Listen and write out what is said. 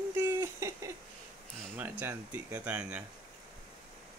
Mama cantik katanya.